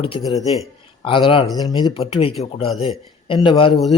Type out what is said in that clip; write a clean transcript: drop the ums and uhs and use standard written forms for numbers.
படுத்துகிறது. ஆதலால் இதன் மீது பற்று வைக்கக்கூடாது என்றவாறு.